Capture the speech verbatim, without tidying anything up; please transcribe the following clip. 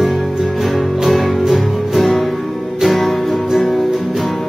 (no speech)